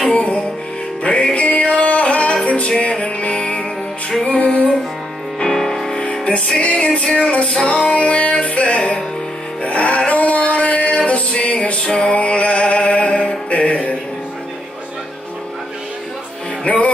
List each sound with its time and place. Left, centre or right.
0.1 s music: left
4.3 s music: left
5.4 s music: centre
6.2 s music: left
16.6 s music: left